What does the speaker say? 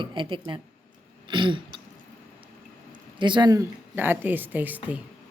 I take na. This one, the ate is tasty.